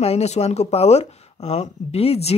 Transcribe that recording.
-1 को power B.